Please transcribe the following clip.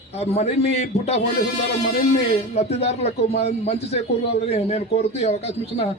మరిన్ని బుట్టా ఫౌండేషన్ ద్వారా మరిన్ని లబ్ధిదారులకు మంచి చేకూరాలని నేను కోరుతూ ఈ అవకాశం ఇచ్చిన.